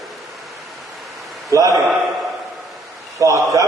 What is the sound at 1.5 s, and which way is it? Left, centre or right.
Speech, right.